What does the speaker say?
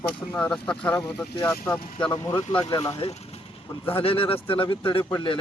पासून रस्ता खराब होता, ते आता त्याला मुहूर्त लागलेला आहे, पण झालेल्या रस्त्याला बी तडे पडलेले.